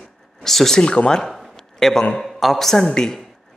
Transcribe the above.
Sushil Kumar ଏବଂ option D.